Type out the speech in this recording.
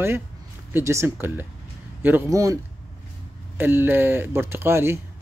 للجسم كله. يرغبون البرتقالي.